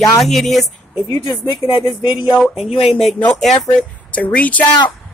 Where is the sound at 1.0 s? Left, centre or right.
Left.